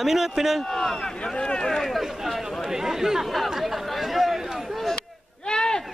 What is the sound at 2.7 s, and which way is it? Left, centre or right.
Speech, centre.